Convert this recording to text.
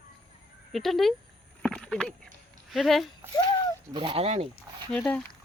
കിട്ടണ്ട്. എവിടെ? ബ്രാലാണ്. എവിടെ?